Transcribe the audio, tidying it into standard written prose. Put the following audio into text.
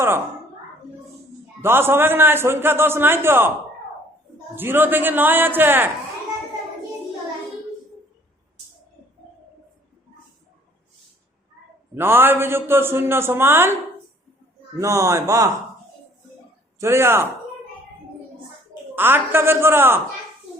করো। 10 হবে না? সংখ্যা 10 নাই তো, 0 থেকে 9 আছে। 9 বিযুক্ত 0 সমান 9। বাহ, চলে যাও। 8টা বের করো।